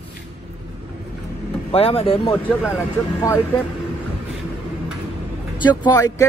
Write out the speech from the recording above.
Và em lại đến một chiếc lại là chiếc Ford Escape. Chiếc Ford Escape.